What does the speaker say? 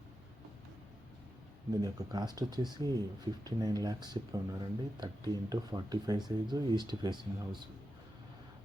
దీని యొక్క కాస్ట్ వచ్చేసి 59 ల్యాక్స్ చెప్పి ఉన్నారండి. 30 into 45 size, east facing house.